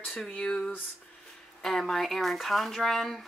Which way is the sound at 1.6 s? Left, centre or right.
Centre.